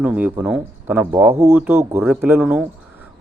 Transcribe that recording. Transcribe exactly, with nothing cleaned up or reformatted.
మేపును, తన బాహువుతో గొర్రెపిల్లలను.